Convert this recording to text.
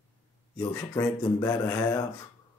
Your strength and better half.